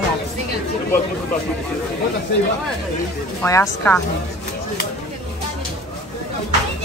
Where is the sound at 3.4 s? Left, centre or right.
Centre.